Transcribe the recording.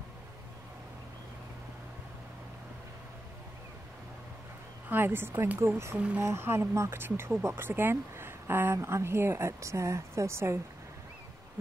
Hi, this is Gwen Gould from Highland Marketing Toolbox again. I'm here at Thurso.